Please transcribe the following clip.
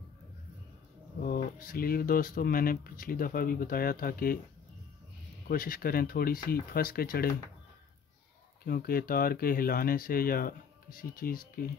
और स्लीव दोस्तों मैंने पिछली दफ़ा भी बताया था कि कोशिश करें थोड़ी सी फंस के चढ़े, क्योंकि तार के हिलाने से या किसी चीज़ की।